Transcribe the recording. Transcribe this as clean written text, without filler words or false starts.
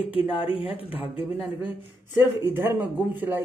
किनारी है तो धागे भी ना निकले, सिर्फ इधर मैं गुम सिलाई।